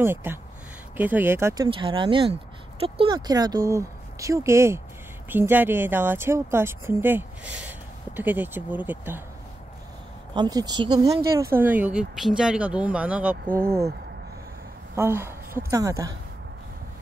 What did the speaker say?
했다. 그래서 얘가 좀 자라면 조그맣게라도 키우게 빈자리에다가 채울까 싶은데 어떻게 될지 모르겠다. 아무튼 지금 현재로서는 여기 빈자리가 너무 많아갖고 아, 속상하다.